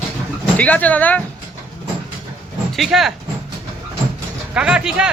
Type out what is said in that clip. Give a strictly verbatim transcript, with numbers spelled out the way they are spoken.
ঠিক আছে দাদা, ঠিক হ্যাঁ কাকা, ঠিক হ্যাঁ।